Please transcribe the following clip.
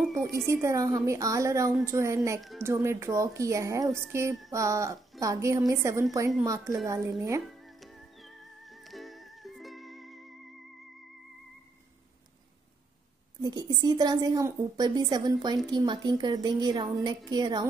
तो इसी तरह हमें ऑल अराउंड जो है नेक जो हमने ड्रॉ किया है उसके आगे हमें 7 पॉइंट मार्क लगा लेने हैं। देखिए इसी तरह से हम ऊपर भी 7 पॉइंट की मार्किंग कर देंगे राउंड नेक के अराउंड।